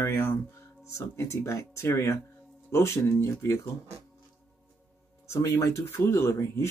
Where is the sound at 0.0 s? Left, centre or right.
Left.